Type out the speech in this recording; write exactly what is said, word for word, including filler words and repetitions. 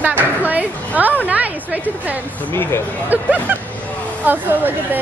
That replay. Oh, nice. Right to the fence. To me hit. Also, look at this.